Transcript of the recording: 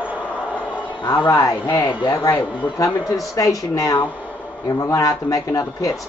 All right, hey, all right, we're coming to the station now, and we're going to have to make another pit.